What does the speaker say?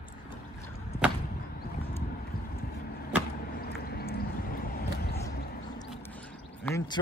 Into.